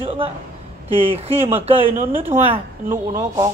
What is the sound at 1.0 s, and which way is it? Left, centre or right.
A woman's voice, right.